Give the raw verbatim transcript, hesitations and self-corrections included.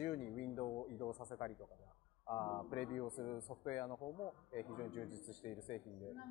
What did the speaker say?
由にウィンドウを移動させたりとかで、あプレビューをするソフトウェアの方も非常に充実している製品で。